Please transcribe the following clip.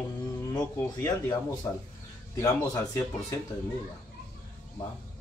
No confían, digamos, al 100% en mí, va.